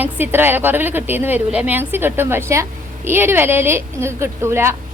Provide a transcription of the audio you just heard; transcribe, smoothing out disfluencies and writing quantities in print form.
Maxi ഇത്ര വില കുറവിൽ കിട്ടിയെന്ന് വരൂല. മാക്സി കിട്ടും, പക്ഷേ ഈ ഒരു വിലയിൽ നിങ്ങൾക്ക് കിട്ടൂല.